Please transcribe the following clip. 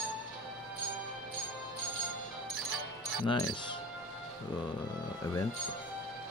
Nice event.